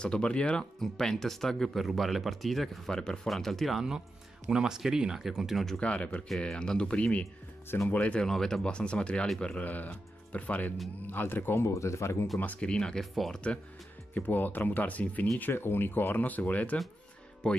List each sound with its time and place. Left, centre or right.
0.0 s speech: centre
2.9 s speech: centre
4.5 s speech: centre
5.8 s speech: centre
8.3 s speech: centre; by 11.6 s left
11.6 s speech: left
12.4 s speech: left
13.1 s speech: centre
14.1 s speech: left